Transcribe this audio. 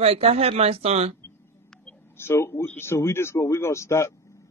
Right, go ahead, my son. So we gonna stop.